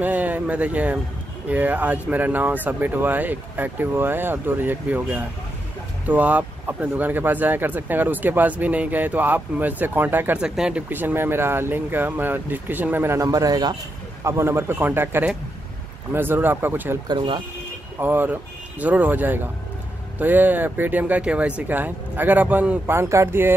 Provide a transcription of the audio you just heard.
मैं देखिए ये आज मेरा नाम सबमिट हुआ है, एक एक्टिव हुआ है और दो रिजेक्ट भी हो गया है। तो आप अपने दुकान के पास जाया कर सकते हैं। अगर उसके पास भी नहीं गए तो आप मुझसे कांटेक्ट कर सकते हैं। डिस्क्रिप्शन में मेरा लिंक, डिस्क्रिप्शन में मेरा नंबर रहेगा, आप वो नंबर पर कांटेक्ट करें, मैं ज़रूर आपका कुछ हेल्प करूँगा और ज़रूर हो जाएगा। तो ये पेटीएम का KYC का है। अगर अपन पान कार्ड दिए।